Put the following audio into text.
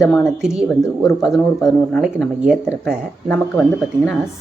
விதமான திரியை வந்து ஒரு 11 நாளைக்கு நம்ம ஏற்றுறப்ப நமக்கு வந்து பார்த்திங்கன்னா.